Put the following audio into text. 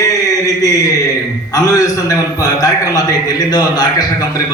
ರೀತಿ ಅಮೃತ ದೇವಸ್ಥಾನದ ಒಂದು ಕಾರ್ಯಕ್ರಮ ಅಂತ ಐತಿ, ಎಲ್ಲಿಂದ ಒಂದು ಆರ್ಕೆಸ್ಟ್ರಾ ಕಂಪನಿ.